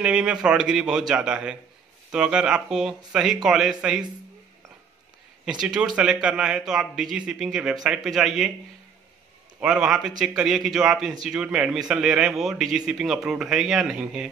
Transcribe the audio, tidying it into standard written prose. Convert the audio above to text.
Navy में फ्रॉडगिरी बहुत ज़्यादा है। तो अगर आपको सही कॉलेज, सही इंस्टीट्यूट सेलेक्ट करना है तो आप डीजी शिपिंग के वेबसाइट पे जाइए और वहाँ पे चेक करिए कि जो आप इंस्टीट्यूट में एडमिशन ले रहे हैं वो DG shipping approved है या नहीं है।